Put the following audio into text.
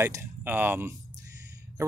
There